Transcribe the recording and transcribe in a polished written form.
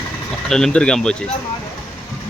2 నిమిషాలు గంప వచ్చేసి.